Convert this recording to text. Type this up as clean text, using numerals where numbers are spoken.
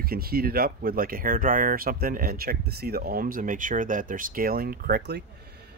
You can heat it up with like a hairdryer or something and check to see the ohms and make sure that they're scaling correctly.